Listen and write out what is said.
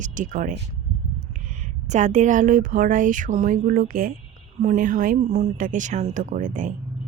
সৃষ্টি করে। চাঁদের আলোয় ভরা এই সময়গুলোকে মনে হয় মনটাকে শান্ত করে দেয়।